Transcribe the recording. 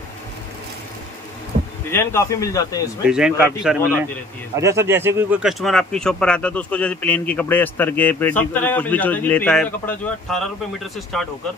Design काफी मिल जाते हैं इसमें, डिजाइन काफी सारे मिले रहती है। अच्छा सर, जैसे कोई कस्टमर आपकी शॉप पर आता है तो उसको जैसे प्लेन के कपड़े, अस्तर के, पेट कुछ भी लेता है। कपड़ा जो है 18 रुपए मीटर से स्टार्ट होकर।